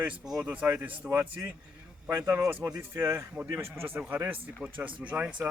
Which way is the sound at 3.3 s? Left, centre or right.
Right.